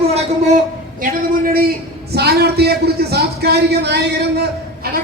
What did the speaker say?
നടക്കുമ്പോ ഇടതുമുന്നണി സ്ഥാനാർത്ഥിയെ കുറിച്ച് സാംസ്കാരിക നായകരെന്ന്.